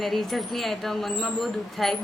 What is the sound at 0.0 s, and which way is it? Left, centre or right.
A woman's voice, centre.